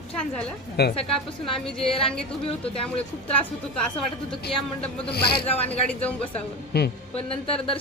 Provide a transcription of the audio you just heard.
छान झालं. सकाळपासून आम्ही जे रांगेत उभे होतो त्यामुळे खूप त्रास होत होता. असं वाटत होतं की या मंडपमधून बाहेर जावं आणि गाडीत जाऊन बसावं. पण नंतर.